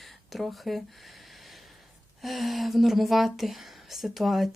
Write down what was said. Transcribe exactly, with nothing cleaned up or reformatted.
Трохи е, внормувати ситуацію.